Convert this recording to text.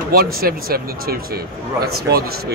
177 and 22. Right, that's why there's two.